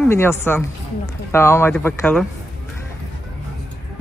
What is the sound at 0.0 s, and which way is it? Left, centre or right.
Speech, centre.